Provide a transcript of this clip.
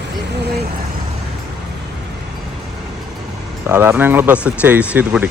സാധാരണ ഞങ്ങൾ bus chase ചെയ്ത് പിടിക്കും.